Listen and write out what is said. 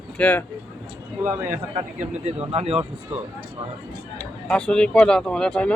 কে? পোলা মেয়ে কাটি কেমনে দিয়ে দেবো, নানি অসুস্থ। শাশুড়ি কয়টা তোমার এটাই না?